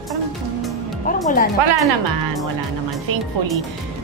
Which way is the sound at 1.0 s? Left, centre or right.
Centre.